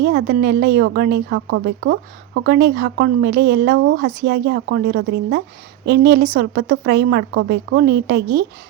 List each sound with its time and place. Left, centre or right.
0.0 s speech: right
1.5 s speech: right